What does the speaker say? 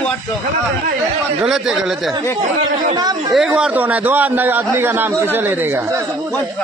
गलत है, गलत है। एक बार तो होना है, दो आदमी का नाम कैसे ले देगा?